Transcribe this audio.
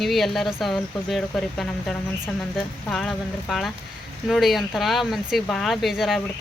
ನೀವು ಎಲ್ಲರೂ ಸ್ವಲ್ಪ ಬೇಡ್ಕೊರಿಪ್ಪ ನಮ್ಮ ದೊಡ್ಡಮ್ಮನ ಸಂಬಂಧ. ಭಾಳ ಬಂದ್ರೆ ಭಾಳ ನೋಡಿ ಒಂಥರ ಮನ್ಸಿಗೆ ಭಾಳ ಬೇಜಾರಾಗ್ಬಿಡ್ತು.